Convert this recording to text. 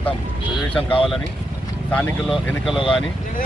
Reservation కావాలని స్థానికుల్లో ఎన్నికల్లో కానీ.